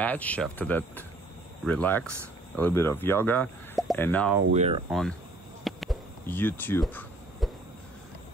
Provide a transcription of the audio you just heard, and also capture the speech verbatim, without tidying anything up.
After that, relax, a little bit of yoga, and now we're on YouTube.